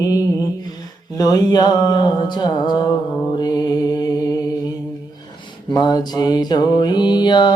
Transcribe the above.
লইয়া যাও রে, মাঝি লইয়া।